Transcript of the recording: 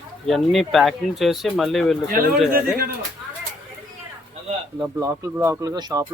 ఇవన్నీ ప్యాకింగ్ చేసి మళ్ళీ వీళ్ళు సేల్ చేయాలి. ఇలా బ్లాకులు బ్లాకులుగా షాప్.